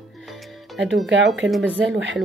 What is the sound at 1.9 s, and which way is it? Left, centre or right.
Speech, right.